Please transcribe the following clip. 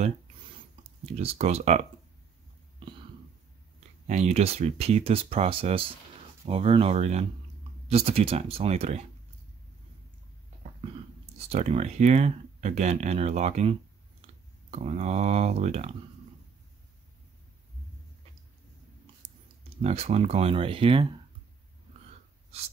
It just goes up. And you just repeat this process over and over again, just a few times, only three. Starting right here, again, interlocking, going all the way down. Next one going right here.